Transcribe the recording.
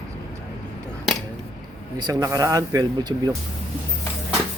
So, tayo dito. Ayan. Yung isang nakaraan, 12 volts yung binuk.